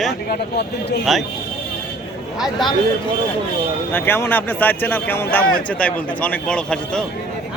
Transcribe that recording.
ভাই না, কেমন আপনি চাইছেন আর কেমন দাম হচ্ছে তাই বলতেছি। অনেক বড় খাসি তো।